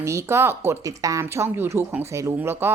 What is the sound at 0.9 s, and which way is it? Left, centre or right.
Speech, right.